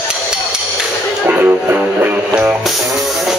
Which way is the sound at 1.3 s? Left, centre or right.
Right.